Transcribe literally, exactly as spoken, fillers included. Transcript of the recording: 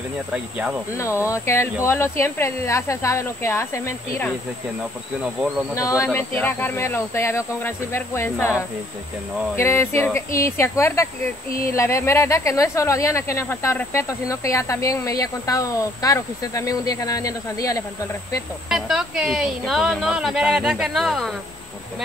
Venía traguiteado. No, que el bolo siempre hace, sabe lo que hace, es mentira. Dice que no, porque uno bolo no se No, es mentira, Carmelo, usted ya veo con gran sinvergüenza. No, fíjese que no. Quiere decir que, y se acuerda que, y la mera verdad que no es solo a Diana que le ha faltado respeto, sino que ya también me había contado Caro que usted también un día que andaba vendiendo sandía le faltó el respeto. Me toque y no, no, la mera verdad que no.